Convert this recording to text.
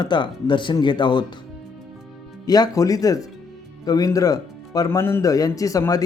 आता दर्शन घेत आहोत. या खोलीतच कवींद्र परमानंद यांची समाधी.